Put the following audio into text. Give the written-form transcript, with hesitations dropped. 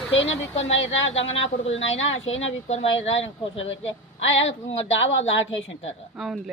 China బిక్కొని వైర్రా దొంగ నా కొడుకులు నాయనా, చైనా బిక్కొని వైర్రా అని కోసలు పెడితే ఆయా డాబా దాటేసి ఉంటారు. అవునులే.